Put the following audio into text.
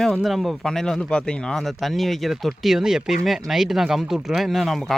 வந்து நம்ம பண்ணையில் வந்து பார்த்திங்கன்னா அந்த தண்ணி வைக்கிற தொட்டி வந்து எப்பயுமே நைட்டு நான் கமுத்து விட்ருவேன். இன்னும் நம்ம.